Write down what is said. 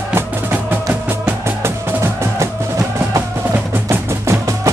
(no speech)